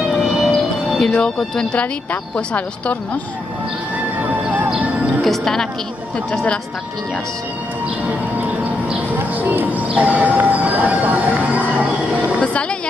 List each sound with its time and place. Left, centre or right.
0.1 s music: centre
0.5 s music: centre
2.3 s speech: left
4.2 s music: right
5.4 s a woman's voice: centre
9.3 s speech: right
12.4 s a woman's voice: left